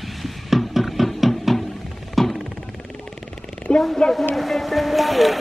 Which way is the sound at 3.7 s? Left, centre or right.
Left.